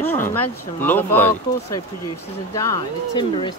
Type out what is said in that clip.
Medicine, while the bark also produces a dye. The timber is